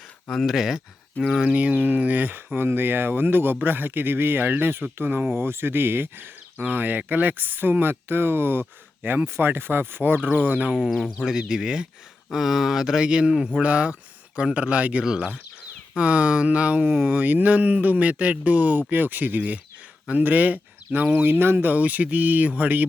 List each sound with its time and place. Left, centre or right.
0.4 s speech: centre
1.5 s speech: right
10.7 s speech: centre